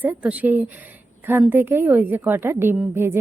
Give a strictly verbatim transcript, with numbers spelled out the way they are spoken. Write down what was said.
তো সেইখান থেকেই ওই যে কটা ডিম ভেজে।